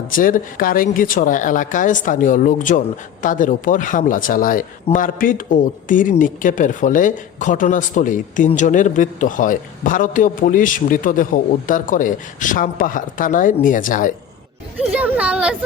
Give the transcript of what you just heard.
রাজ্যের কারেঙ্গিছড়া এলাকায় স্থানীয় লোকজন তাদের উপর হামলা চালায়। মারপিট ও তীর নিক্ষেপের ফলে ঘটনাস্থলেই তিনজনের মৃত্যু হয়। ভারতীয় পুলিশ মৃতদেহ উদ্ধার করে সাম্পাহার থানায় নিয়ে যায়। যেমন আল্লাহ।